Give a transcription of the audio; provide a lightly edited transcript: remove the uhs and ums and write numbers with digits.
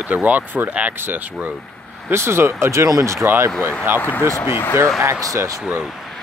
The Rockford Access Road. This is a gentleman's driveway. How could this be their access road?